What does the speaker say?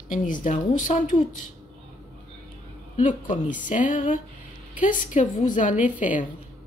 Anis Darou, sans doute. Le commissaire, qu'est-ce que vous allez faire?